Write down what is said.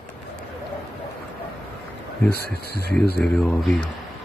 Mjesec i zvijezde ili ovo vilo.